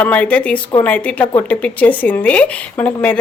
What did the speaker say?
అయితే తీసుకొని అయితే ఇట్లా కొట్టిపిచ్చేసింది. మనకు.